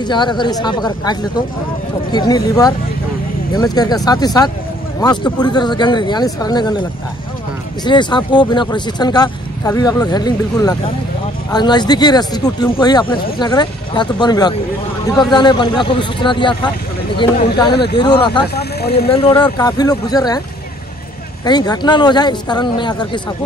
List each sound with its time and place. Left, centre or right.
0.0 s speech: centre
2.1 s speech: centre
18.5 s speech: left
19.0 s speech: centre
21.5 s speech: centre